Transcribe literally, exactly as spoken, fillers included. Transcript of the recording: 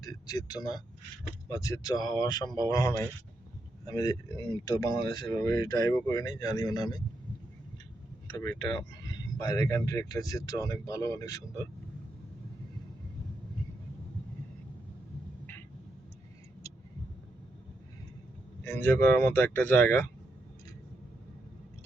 চিত্র না, বা চিত্র হওয়ার সম্ভাবনা নাই। আমি তো বাংলাদেশে এভাবে ড্রাইভও করিনি, জানিও না আমি। তবে এটা বাইরের কান্ট্রির একটা চিত্র, অনেক ভালো, অনেক সুন্দর। এনজয় করার মতো একটা জায়গা।